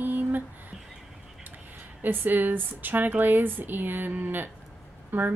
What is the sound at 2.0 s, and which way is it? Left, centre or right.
Speech, right.